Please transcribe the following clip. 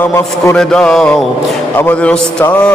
মাফ করে দাও, আমাদের ওস্তাদ।